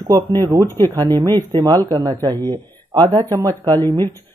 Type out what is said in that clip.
को अपने रोज के खाने में इस्तेमाल करना चाहिए। आधा चम्मच काली मिर्च।